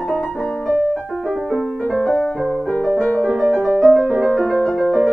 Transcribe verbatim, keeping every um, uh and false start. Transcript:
(no speech)